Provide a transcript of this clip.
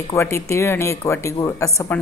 1 वाटी तीळ आणि 1 वाटी गूळ असं पण.